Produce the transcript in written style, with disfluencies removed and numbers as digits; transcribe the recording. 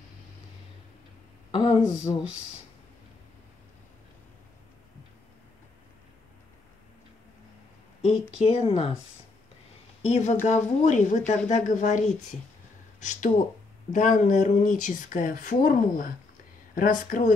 Анзус и Кенас. И в оговоре вы тогда говорите, что данная руническая формула раскроет.